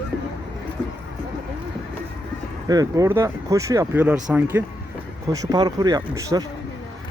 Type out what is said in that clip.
Evet, orada koşu yapıyorlar sanki. Koşu parkuru yapmışlar.